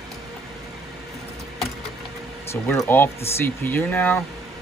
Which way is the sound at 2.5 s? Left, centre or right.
Centre.